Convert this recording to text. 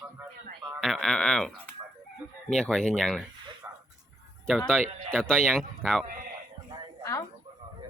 อ้าว อ้าว อ้าว เมียข่อยเฮ็ดหยังน่ะ เจ้าต่อย เจ้าต่อยหยังเฒ่า เอ้า